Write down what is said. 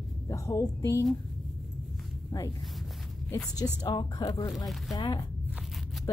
The whole thing, like, it's just all covered like that.